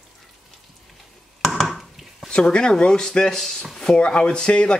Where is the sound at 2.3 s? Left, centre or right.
Centre.